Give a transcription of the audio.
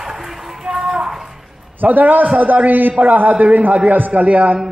Saudara-saudari, para hadirin hadirat sekalian,